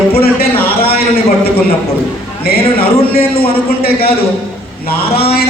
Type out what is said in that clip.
ఎప్పుడంటే నారాయణుని పట్టుకున్నప్పుడు. నేను నరుణ్ణి నువ్వు అనుకుంటే కాదు, నారాయణ.